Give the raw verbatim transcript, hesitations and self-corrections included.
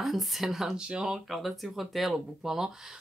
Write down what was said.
Znači, ono kao da si u hotelu, bukvalno.